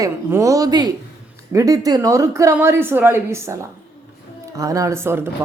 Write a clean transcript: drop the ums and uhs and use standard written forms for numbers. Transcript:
மோதி இடித்து நொறுக்கிற மாதிரி சூறாவளி வீசலாம். ஆனாலும் சோர்ந்து.